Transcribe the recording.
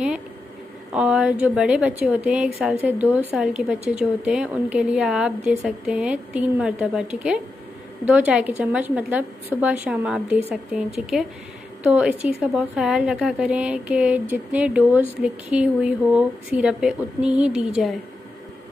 और जो बड़े बच्चे होते हैं, 1 साल से 2 साल के बच्चे जो होते हैं, उनके लिए आप दे सकते हैं 3 मरतबा, ठीक है, 2 चाय के चम्मच, मतलब सुबह शाम आप दे सकते हैं, ठीक है। तो इस चीज़ का बहुत ख़याल रखा करें कि जितने डोज़ लिखी हुई हो सिरप पे उतनी ही दी जाए।